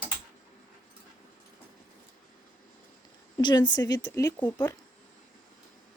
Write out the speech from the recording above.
Джинси від Lee Cooper.